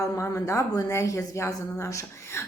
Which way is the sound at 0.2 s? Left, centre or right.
Left.